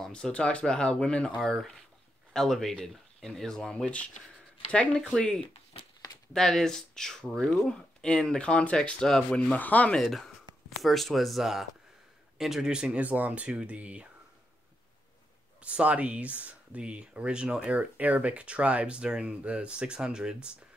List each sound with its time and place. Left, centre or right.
0.1 s speech: centre
1.4 s speech: centre
5.2 s speech: centre
6.3 s speech: centre
9.4 s speech: left
9.9 s speech: centre; by 14.0 s right
15.6 s speech: right